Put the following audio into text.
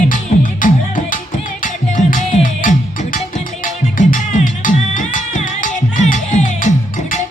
கொண்டு வந்தேன். குண்டு மல்லி உனக்கு தானம்மா என்னாயே. குண்டு.